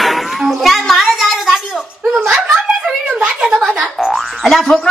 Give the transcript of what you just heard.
સાહેબ, મારે જ આયો દાડીઓ. મારું નામ છે વિડીયો દાડિયા તમારા. અલ્યા છોકરો.